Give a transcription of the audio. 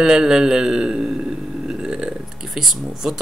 كيف اسمه.